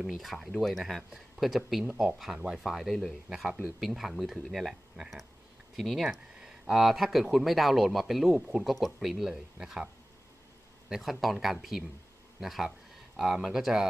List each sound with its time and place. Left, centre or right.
0.1 s speech: centre
3.4 s speech: centre
3.8 s speech: centre
10.9 s speech: centre
12.4 s a sound: centre
13.5 s speech: centre